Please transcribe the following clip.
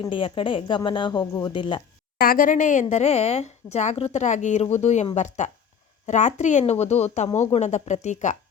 ತಿಂಡಿಯ ಕಡೆ ಗಮನ ಹೋಗುವುದಿಲ್ಲ. ಜಾಗರಣೆ ಎಂದರೆ ಜಾಗೃತರಾಗಿ ಇರುವುದು ಎಂಬರ್ಥ. ರಾತ್ರಿ ಎನ್ನುವುದು ತಮೋಗುಣದ ಪ್ರತೀಕ.